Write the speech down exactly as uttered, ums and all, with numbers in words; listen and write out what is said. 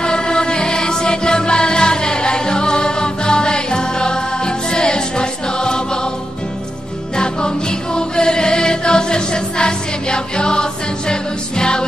Poniesie tę balladę rajdową w nowe jutro i przyszłość nową. Na pomniku wyryto, że szesnaście miał wiosen, że był śmiały.